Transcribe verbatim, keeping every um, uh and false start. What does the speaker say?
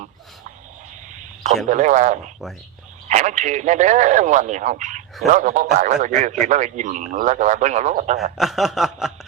ผมก็เลยว่า ไว้ ให้มันถือแน่เด้องวดนี้เราก็บ่ปากแล้วก็อยู่ซื่อแล้วก็ยิ้มแล้วก็ว่าเบิ่งเอาโลด